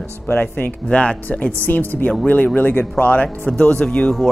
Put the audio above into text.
But I think that it seems to be a really, really good product. For those of you who